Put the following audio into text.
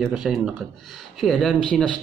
رسائل النقد. فعلا مشينا.